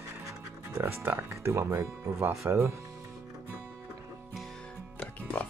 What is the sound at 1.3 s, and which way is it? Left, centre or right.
Speech, right.